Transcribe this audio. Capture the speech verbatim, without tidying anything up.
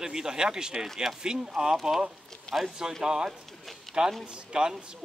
Wiederhergestellt. Er fing aber als Soldat ganz, ganz